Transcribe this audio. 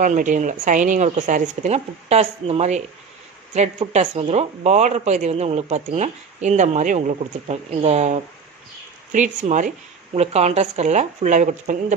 Material signing இருக்கும் சாரீஸ் பார்த்திங்கன்னா புட்டாஸ் இந்த மாதிரி த்ரெட் புட்டாஸ் வந்துடும். பார்டர் பகுதி வந்து உங்களுக்கு பார்த்திங்கன்னா இந்த மாதிரி உங்களுக்கு கொடுத்துருப்பாங்க. இந்த ஃப்ளீட்ஸ் மாதிரி உங்களுக்கு கான்ட்ராஸ்ட் கலரில் ஃபுல்லாகவே கொடுத்துருப்பாங்க. இந்த.